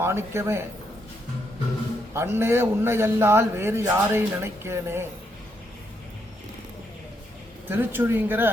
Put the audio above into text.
மாணிக்கமே, அன்னே உன்னையல்லால் வேறு யாரை நினைக்கேனே. திருச்சுழிங்கிற